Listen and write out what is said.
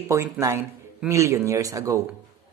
3.9 million years ago.